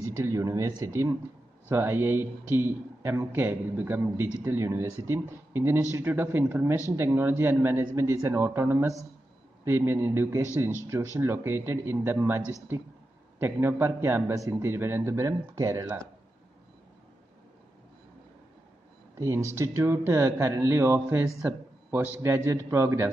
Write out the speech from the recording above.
Digital University. So IITMK will become Digital University. Indian Institute of Information Technology and Management is an autonomous premier education institution located in the majestic Technopark campus in Thiruvananthapuram, Kerala. The Institute currently offers postgraduate programs.